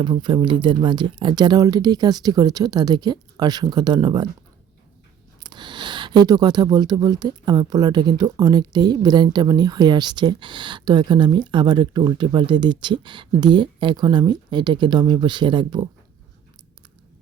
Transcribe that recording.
এবং ফ্যামিলিদের মাঝে। আর যারা অলরেডি এই কাজটি করেছো তাদেরকে অসংখ্য ধন্যবাদ। এই তো কথা বলতে বলতে আমার পোলাওটা কিন্তু অনেকটাই বিরিয়ানিটা মানে হয়ে আসছে। তো এখন আমি আবার একটু উল্টে পাল্টে দিচ্ছি, দিয়ে এখন আমি এটাকে দমে বসিয়ে রাখবো।